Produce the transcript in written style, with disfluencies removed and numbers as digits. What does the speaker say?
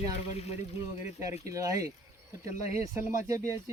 ऑर्गॅनिकमध्ये गुळ वगैरे तयार केलेला आहे. तर त्यांना हे सलमाच्या बियाचे.